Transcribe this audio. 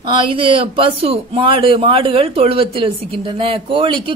இது பசு, மாடுகள் தொழுவத்தில் வசிக்கின்றன. கோழிக்கு